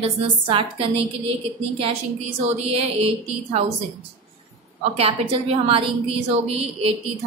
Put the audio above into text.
Business start करने के लिए कितनी कैश इंक्रीज हो रही है? 80,000। और कैपिटल भी हमारी इंक्रीज होगी 80,000।